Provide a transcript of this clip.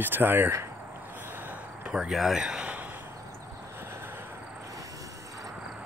Tire. Poor guy.